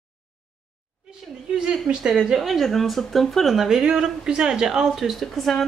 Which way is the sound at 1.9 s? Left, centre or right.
Centre.